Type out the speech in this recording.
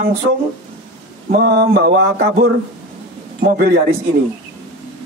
Langsung membawa kabur mobil Yaris ini.